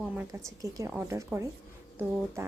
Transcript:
আমার কাছে কেকের অর্ডার করে, তো।